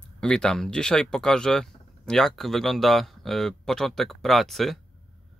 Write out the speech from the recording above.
Witam. Dzisiaj pokażę, jak wygląda początek pracy.